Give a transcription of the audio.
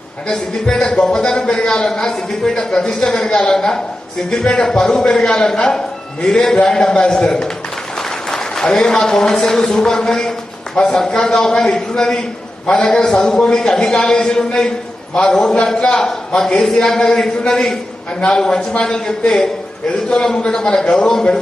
అంటే సిద్దిపేట గొప్పతనం పెరగాలన్నా, సిద్దిపేట ప్రతిష్ట పెరగాలన్నా, సిద్దిపేట పరువు పెరగాలన్నా మీరే బ్రాండ్ అంబాసిడర్. అరే మా కమర్షియల్ సూపర్ ఉన్నది, మా సర్కార్ దవాఖాన ఇట్లున్నది, మా దగ్గర చదువుకోనికి అన్ని కాలేజీలు ఉన్నాయి, మా రోడ్లు అట్లా, మా కేసీఆర్ నగర్ ఇట్లున్నది అని నాలుగు మంచి మాటలు చెప్తే ఎదుటోళ్ళ ముంగట మన గౌరవం పెరుగుతుంది.